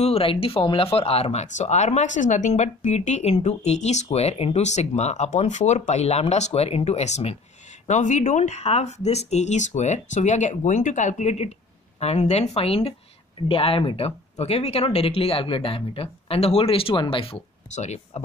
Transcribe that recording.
Write the formula for Rmax. So Rmax is nothing but PT into AE square into sigma upon 4 pi lambda square into Smin. Now we don't have this AE square, so we are going to calculate it and then find diameter. Okay, we cannot directly calculate diameter, and the whole raised to 1 by 4. Sorry.